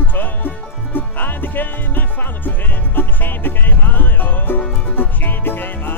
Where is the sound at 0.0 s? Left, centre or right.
Left.